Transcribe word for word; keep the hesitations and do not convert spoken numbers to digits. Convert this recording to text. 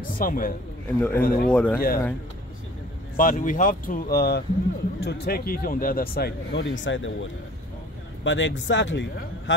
Somewhere. In the in the water. Yeah. All right. But we have to uh, to take it on the other side, not inside the water. But exactly.